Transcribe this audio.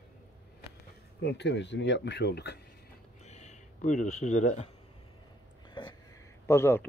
Bunun temizliğini yapmış olduk. Bu videoda sizlere bazalt.